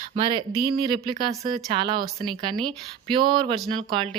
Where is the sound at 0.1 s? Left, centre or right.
Right.